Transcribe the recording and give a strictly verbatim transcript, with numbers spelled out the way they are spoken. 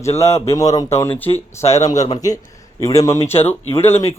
జిల్లా భీమవరం టౌన్ నుంచి సాయిరామ్ గారు మనకి ఈ వీడియో పంపించారు. ఈ వీడియోలో మీకు.